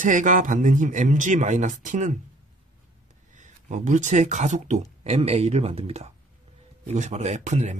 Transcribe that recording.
물체가 받는 힘 mg-t는 물체의 가속도 ma를 만듭니다. 이것이 바로 F는